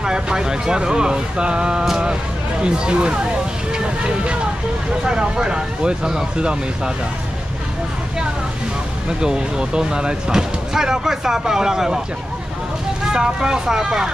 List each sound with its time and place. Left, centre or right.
0.0 s speech: centre
3.7 s vehicle: right
5.0 s speech: right
9.2 s speech: centre
13.1 s speech: centre